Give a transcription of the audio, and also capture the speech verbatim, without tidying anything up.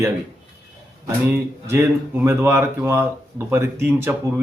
यावी आणि जे उमेदवार किंवा दुपारी तीनच्या पूर्वी.